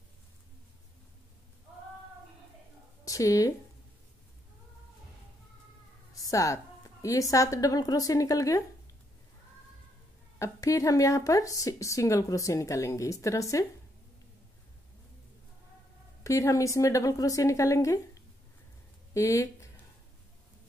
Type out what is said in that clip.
6, 7, ये 7 double crochet निकल गया। अब फिर हम यहाँ पर सिंगल क्रोशिया निकालेंगे इस तरह से। फिर हम इसमें डबल क्रोशिया निकालेंगे, 1।